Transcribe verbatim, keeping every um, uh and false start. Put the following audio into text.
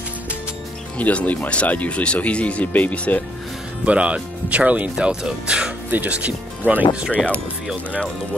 He doesn't leave my side usually, so he's easy to babysit. But uh, Charlie and Delta, they just keep running straight out in the field and out in the woods.